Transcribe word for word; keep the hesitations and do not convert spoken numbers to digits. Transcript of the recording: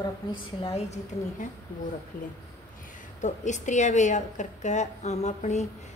और अपनी सिलाई जितनी है वो रख लें। तो इस तरीके करके हम अपनी।